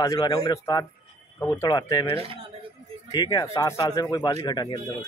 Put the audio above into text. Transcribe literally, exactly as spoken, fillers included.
बाजी उड़ा रहा हूँ, मेरे उस्ताद कबूतर उड़ाते हैं मेरे, ठीक है। सात साल से मैं कोई बाजी घटा नहीं अल्लाह।